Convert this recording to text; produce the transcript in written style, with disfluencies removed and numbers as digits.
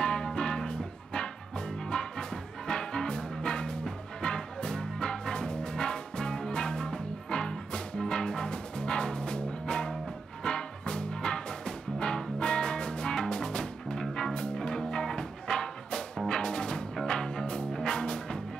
(no speech)